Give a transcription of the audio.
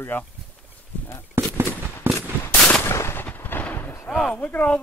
We go. Yeah. Oh, look at all.